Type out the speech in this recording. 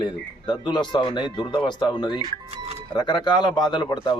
లేదు. దద్దులు వస్తూ ఉన్నాయి, దురద వస్తూ ఉన్నది, రకరకాల బాధలు పడతా.